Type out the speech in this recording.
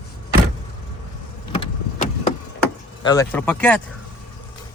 Електропакет.